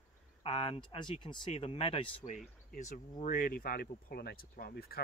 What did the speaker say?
And as you can see, the meadowsweet is a really valuable pollinator plant. We've